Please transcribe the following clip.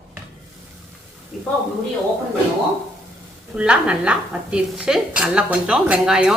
இப்போ மூடியை ஓப்பன் பண்ணுவோம். ஃபுல்லாக நல்லா வத்திருச்சு. நல்லா கொஞ்சம் வெங்காயம்.